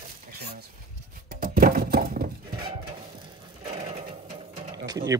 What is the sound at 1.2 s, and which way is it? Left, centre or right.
Music, right.